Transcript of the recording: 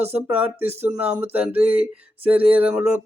కోసం ప్రార్థిస్తున్నాము తండ్రి. శరీరంలో.